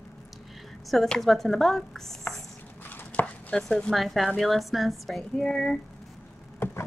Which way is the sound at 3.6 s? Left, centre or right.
Centre.